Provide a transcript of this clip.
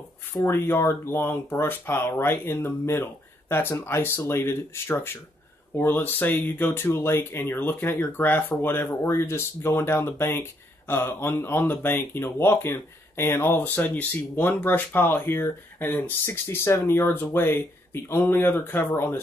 40-yard long brush pile right in the middle. That's an isolated structure. Or let's say you go to a lake and you're looking at your graph or whatever, or you're just going down the bank, on the bank, you know, walking, and all of a sudden you see one brush pile here, and then 60, 70 yards away, the only other cover on